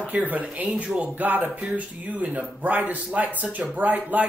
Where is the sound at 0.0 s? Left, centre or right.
Right.